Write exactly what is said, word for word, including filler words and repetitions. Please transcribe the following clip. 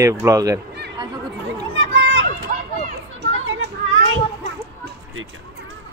Blogger. ठीक है।